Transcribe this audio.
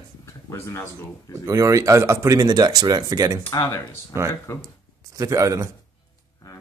Okay. Where's the Nazgul? I've put him in the deck so we don't forget him. Ah, there he is. Okay, Right. Cool. Flip it over then.